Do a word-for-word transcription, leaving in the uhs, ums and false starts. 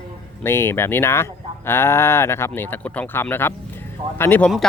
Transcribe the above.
นี่แบบนี้นะอ่านะครับนี่ตะกรุดทองคำนะครับ อันนี้ผมจะ